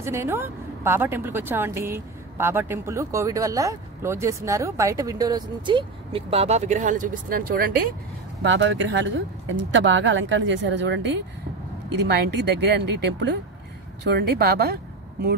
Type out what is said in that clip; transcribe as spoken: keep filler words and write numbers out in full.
నేను బాబా టెంపుల్కి వచ్చామండి. బాబా టెంపుల్ కోవిడ్ వల్ల క్లోజ్ చేస్తున్నారు. బయట విండోలో నుంచి మీకు బాబా విగ్రహాలు చూపిస్తున్నాను చూడండి. బాబా విగ్రహాలు ఎంత బాగా అలంకరణ చేశారో చూడండి. ఇది మా ఇంటికి దగ్గరే అండి టెంపుల్. చూడండి బాబా మూడు.